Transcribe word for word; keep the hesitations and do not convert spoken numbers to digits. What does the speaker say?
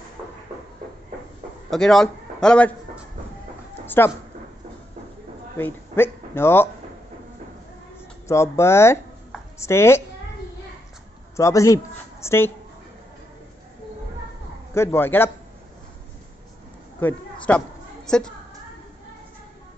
Okay, roll. Roll over. Stop. Wait, wait. No. Robber. Stay. Drop asleep. Stay. Good boy. Get up. Good. Stop. Sit.